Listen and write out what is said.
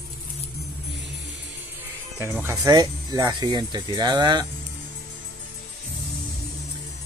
Tenemos que hacer la siguiente tirada.